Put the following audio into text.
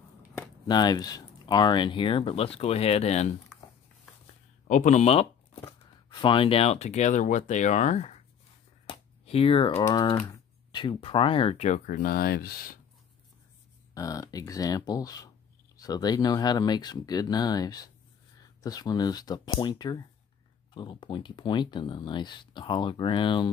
Knives are in here, but let's go ahead and open them up, find out together what they are. Here are two prior Joker Knives examples. So they know how to make some good knives. This one is the pointer, little pointy point, and a nice hologram.